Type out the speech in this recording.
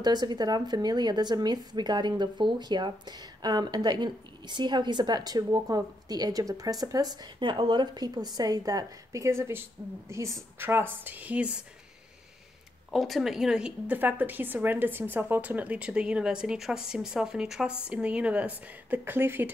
Those of you that aren't familiar, there's a myth regarding the Fool here, and that you see how he's about to walk off the edge of the precipice. Now, a lot of people say that because of his trust, his ultimate, you know, the fact that he surrenders himself ultimately to the universe and he trusts himself and he trusts in the universe, the cliff he